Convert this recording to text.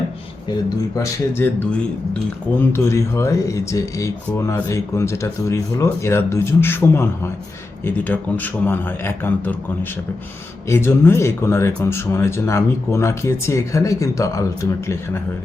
এর দুই পাশে যে দুই দুই কোণ তৈরি হয়, এই যে এই কোণ আর এই কোণ যেটা তৈরি হলো, এরা দুইজন সমান হয়, এই দুইটা কোণ সমান হয় একান্তর কোণ হিসাবে। এই জন্যই এই কোণ আর এই কোণ সমান। এই জন্য আমি কোণ আঁকিয়েছি এখানে, কিন্তু আলটিমেটলি এখানে হয়ে।